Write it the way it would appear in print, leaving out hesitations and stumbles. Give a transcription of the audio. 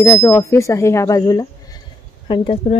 त्याचं ऑफिस आहे ह्या बाजूला आणि त्याचबरोबर.